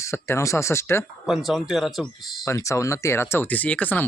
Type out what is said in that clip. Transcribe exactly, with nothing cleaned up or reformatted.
सत्त्याण्णव सहासष्ट. पंचावन्न तेरा चौतीस. पंचावन्न तेरा चौतीस. एकच नंबर.